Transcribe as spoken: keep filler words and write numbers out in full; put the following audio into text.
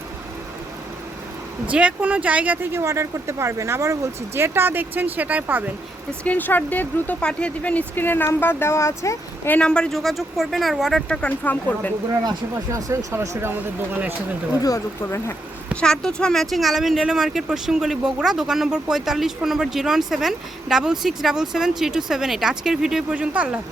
যে কোনো জায়গা থেকে অর্ডার করতে পারবেন। আবারও বলছি, যেটা দেখছেন সেটাই পাবেন। স্ক্রিনশট দিয়ে দ্রুত পাঠিয়ে দিবেন। স্ক্রিনে নাম্বার দেওয়া আছে, এই নাম্বারে যোগাযোগ করবেন আর অর্ডারটা কনফার্ম করবেন। বগুড়ার আশেপাশে আছেন, সরাসরি আমাদের দোকানে এসে কিনতে পারবেন। যোগাযোগ করবেন, হ্যাঁ। সার্থ ছোঁয়া ম্যাচিং, আলামিন রেলওয়ে মার্কেট, পশ্চিমগলি, বগুড়া, দোকান নম্বর পঁয়তাল্লিশ, phone number zero one seven double six double seven three two seven eight. আজকের ভিডিও পর্যন্ত, আল্লাহ হাফেজ।